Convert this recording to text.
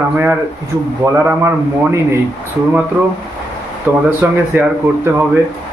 আমি আর কিছু বলার আমার মনই নেই, শুধুমাত্র তোমাদের সঙ্গে শেয়ার করতে হবে।